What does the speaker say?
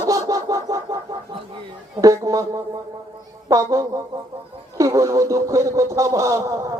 দেখ মা, মা গো, কি বলবো দুঃখের কথা মা।